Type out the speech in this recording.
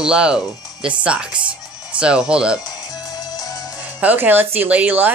Low. This sucks. So, hold up. Okay, let's see, Lady Luck.